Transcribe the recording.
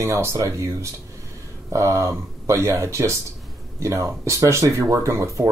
Else that I've used. But yeah, it just, you know, especially if you're working with 4